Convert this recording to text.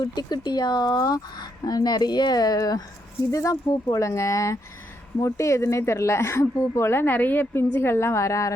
குட்டி குட்டியாக நிறைய இதுதான் பூ போலங்க. மொட்டு எதுன்னே தெரில, பூ போல் நிறைய பிஞ்சுகள்லாம் வர.